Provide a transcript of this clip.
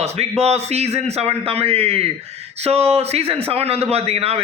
Bigg Boss season 7 Tamil. So season 7 வந்து பார்த்தீங்கன்னா.